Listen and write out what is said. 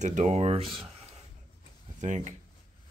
The doors, I think.